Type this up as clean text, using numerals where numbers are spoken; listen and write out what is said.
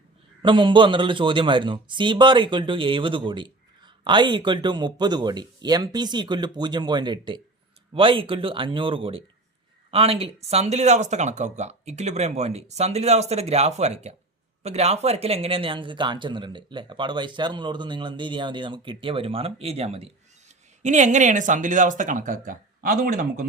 ഇവിടെ മുമ്പ് വന്നിട്ടുള്ള ചോദ്യമായിരുന്നു. C bar equal to 70 കോടി, I equal to 30 കോടി, MPC equal to 0.8, Y equal to 500 കോടി ആണെങ്കിൽ സന്തുലിതാവസ്ഥ കണക്കാക്കുക. ഇക്വിലിബ്രിയം പോയിന്റ്, സന്തുലിതാവസ്ഥയുടെ ഗ്രാഫ് വരയ്ക്കാം. ഇപ്പോൾ ഗ്രാഫ് വരയ്ക്കൽ എങ്ങനെയാണെന്ന് ഞങ്ങൾക്ക് കാണിച്ചു തന്നിട്ടുണ്ട്, അല്ലേ? അപ്പോൾ അവിടെ വൈ സ്റ്റാർ എന്നുള്ളിടത്ത് നിങ്ങൾ എന്ത് ചെയ്താൽ മതി? നമുക്ക് കിട്ടിയ വരുമാനം എഴുതിയാൽ മതി. ഇനി എങ്ങനെയാണ് സന്തുലിതാവസ്ഥ കണക്കാക്കുക? അതും കൂടി നമുക്കൊന്ന്.